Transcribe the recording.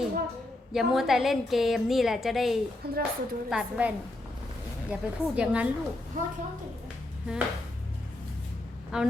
อย่ามัวแต่เล่นเกมนี่แหละจะได้ Han drar så dårligt. ตัดแว่น อย่าไปพูดอย่างนั้นลูก Han klarar inte det. ฮะเอา